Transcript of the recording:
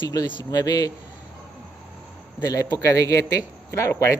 Siglo XIX, de la época de Goethe, claro, 40